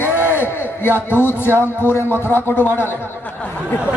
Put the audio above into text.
या दूध से हम पूरे मथुरा को डुबा डाले।